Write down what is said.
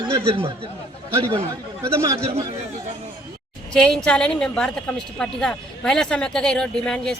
చేయించాలని మేము భారత కమ్యూనిస్ట్ పార్టీగా మహిళా సమైక్యగా ఈరోజు డిమాండ్ చేస్తున్నాం.